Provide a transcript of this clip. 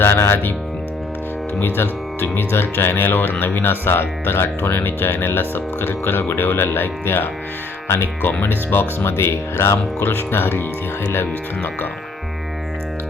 जाण्याआधी तुम्ही जर चॅनेलवर नवीन असाल तर आठवणीने चॅनेलला सबस्क्राईब करा, व्हिडिओला लाईक द्या आणि कॉमेंट्स बॉक्समध्ये रामकृष्ण हरी लिहायला विसरू नका.